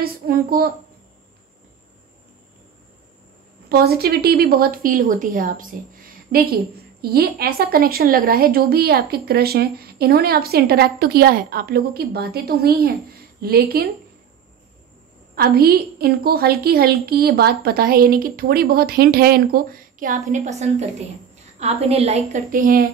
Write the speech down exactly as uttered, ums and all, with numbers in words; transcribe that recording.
उनको पॉजिटिविटी भी बहुत फील होती है आपसे। देखिए ये ऐसा कनेक्शन लग रहा है, जो भी आपके क्रश हैं इन्होंने आपसे इंटरैक्ट तो किया है, आप लोगों की बातें तो हुई हैं, लेकिन अभी इनको हल्की हल्की ये बात पता है, यानी कि थोड़ी बहुत हिंट है इनको कि आप इन्हें पसंद करते हैं, आप इन्हें लाइक करते हैं।